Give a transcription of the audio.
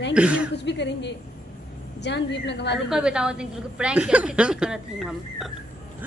Prank के लिए हम कुछ भी करेंगे, जान भी अपना गंवा। रुका, बताओ तुम लोग प्रैंक कैसे करत हैं हम।